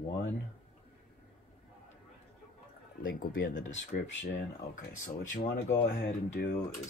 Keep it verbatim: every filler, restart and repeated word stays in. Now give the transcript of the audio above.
One. Link will be in the description. Okay, so what you want to go ahead and do is